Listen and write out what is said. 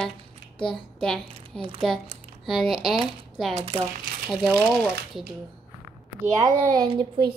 The all work to do. The other end, please.